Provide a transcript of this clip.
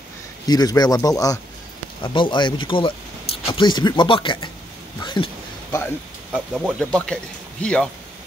Here as well, I built a, what do you call it? A place to put my bucket. But I want the bucket here.